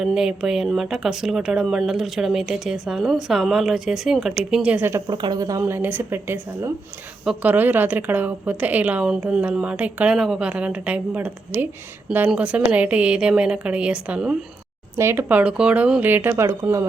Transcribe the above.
అన్నీ అయిపోయాయి అనమాట. కసులు కొట్టడం, బండలు తుడచడం అయితే చేశాను. సామాన్లు వచ్చేసి ఇంకా టిఫిన్ చేసేటప్పుడు కడుగుదాంలే అనేసి పెట్టేశాను. ఒక్కరోజు రాత్రి కడగకపోతే ఇలా ఉంటుందన్నమాట. ఇక్కడ నాకు ఒక అరగంట టైం పడుతుంది. దానికోసమే నైట్ ఏదేమైనా కడిగేస్తాను. నైట్ పడుకోవడం లేటే పడుకున్నాం.